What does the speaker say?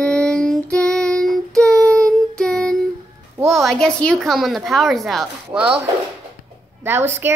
Dun, dun, dun, dun. Whoa, I guess you come when the power's out. Well, that was scary.